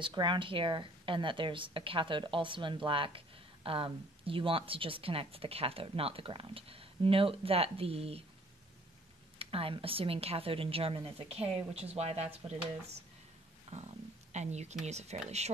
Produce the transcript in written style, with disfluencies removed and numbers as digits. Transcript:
Ground here and that there's a cathode also in black. You want to just connect the cathode, not the ground. Note that I'm assuming cathode in German is a K, which is why that's what it is. And you can use a fairly short.